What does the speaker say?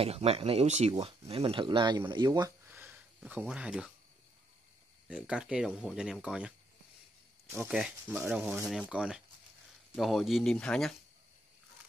Được, mạng nó yếu xìu à. Nãy mình thử like nhưng mà nó yếu quá, nó không có like được. Để cắt cái đồng hồ cho anh em coi nha. Ok, mở đồng hồ cho anh em coi này. Đồng hồ zin Nim Thái nhá.